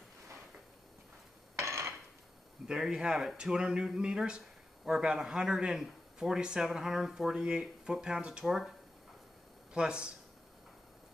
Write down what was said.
There you have it, 200 newton meters, or about 147, 148 foot-pounds of torque, plus